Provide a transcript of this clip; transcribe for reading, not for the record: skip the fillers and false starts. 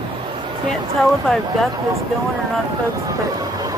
Can't tell if I've got this going or not, folks, but